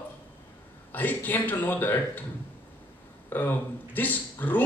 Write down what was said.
I came to know that this room.